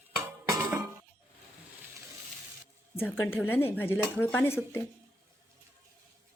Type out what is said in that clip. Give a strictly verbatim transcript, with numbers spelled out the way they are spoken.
झाकण ठेवल्याने भाजीला थोडं पाणी सुटते.